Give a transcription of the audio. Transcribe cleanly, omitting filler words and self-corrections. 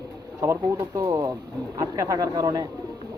সবার কবুতর তো আটকা থাকার কারণে।